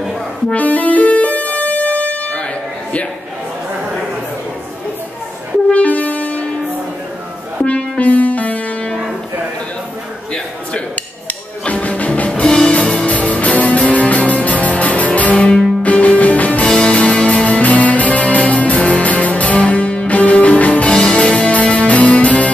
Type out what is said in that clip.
All right, yeah. Yeah, let's do it.